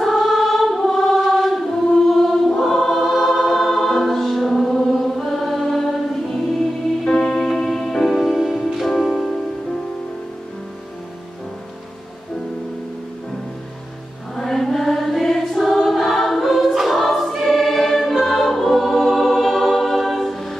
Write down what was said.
Someone who'll watch over me. I'm a little lamb who's lost in the woods.